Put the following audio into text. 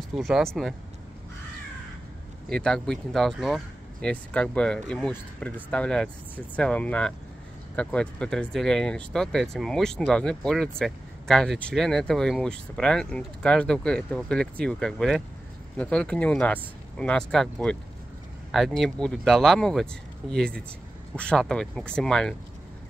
Ужасно. И так быть не должно. Если как бы имущество предоставляется в целом на какое-то подразделение или что-то, этим имуществом должны пользоваться каждый член этого имущества, правильно? Каждого этого коллектива, как бы, да? Но только не у нас. У нас как будет? Одни будут доламывать, ездить, ушатывать максимально.